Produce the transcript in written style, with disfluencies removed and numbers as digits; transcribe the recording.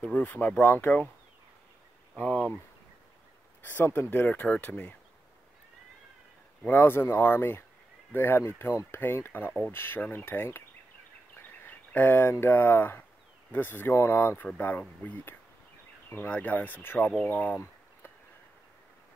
The roof of my Bronco. Something did occur to me. When I was in the Army, they had me peeling paint on an old Sherman tank. And this was going on for about a week when I got in some trouble.